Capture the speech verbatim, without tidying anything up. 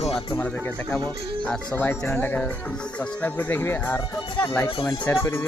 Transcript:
আর তোমাদেরকে দেখাবো। আর সবাই চ্যানেলটাকে সাবস্ক্রাইব করে রাখবে আর like, comment, share করে দিবে।